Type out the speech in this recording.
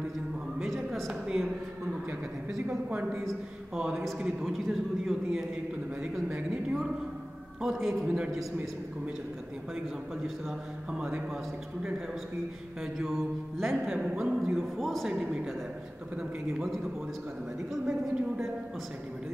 जिनको हम मेजर कर सकते हैं उनको क्या कहते हैं? Physical quantities. और इसके लिए दो चीज़ें ज़रूरी होती हैं, एक तो न्यूमेरिकल मैग्नीट्यूड और एक यूनिट जिसमें इसको मेजर करते हैं। फॉर एग्जांपल जिस तरह हमारे पास एक स्टूडेंट है, उसकी जो लेंथ है वो 104 सेंटीमीटर है, तो फिर हम कहेंगे 104 इसका न्यूमेरिकल मैग्नीट्यूड है और सेंटीमीटर।